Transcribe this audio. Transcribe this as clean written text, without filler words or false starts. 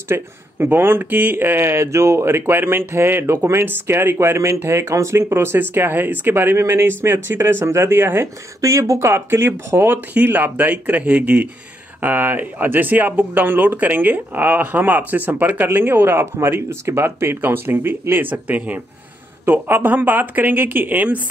Bond की जो requirement है, डॉक्यूमेंट्स क्या रिक्वायरमेंट है, काउंसलिंग प्रोसेस क्या है, इसके बारे में मैंने इसमें अच्छी तरह समझा दिया है। तो ये बुक आपके लिए बहुत ही लाभदायक रहेगी। जैसे ही आप बुक डाउनलोड करेंगे हम आपसे संपर्क कर लेंगे और आप हमारी उसके बाद पेड काउंसलिंग भी ले सकते हैं। तो अब हम बात करेंगे कि एम्स।